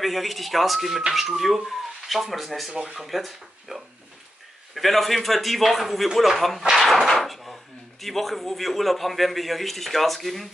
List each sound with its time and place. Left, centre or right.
0.0 s a man's voice: centre
2.7 s speech: right
3.0 s a man's voice: centre
6.9 s whip: centre
8.0 s a man's voice: centre